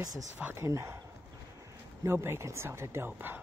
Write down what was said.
This is fucking no baking soda dope.